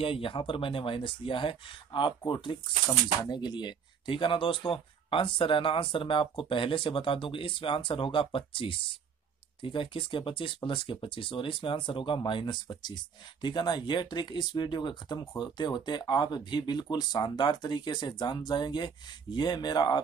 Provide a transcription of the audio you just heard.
यहाँ पर मैंने माइनस लिया है आपको ट्रिक समझाने के लिए, ठीक है ना दोस्तों। आंसर है ना, आंसर मैं आपको पहले से बता दूं कि इसमें आंसर होगा 25, ठीक है, किसके 25, प्लस के 25, और इसमें आंसर होगा -25, ठीक है ना। ये ट्रिक इस वीडियो के खत्म होते होते आप भी बिल्कुल शानदार तरीके से जान जाएंगे। ये मेरा।